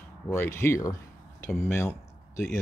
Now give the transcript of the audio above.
right here to mount the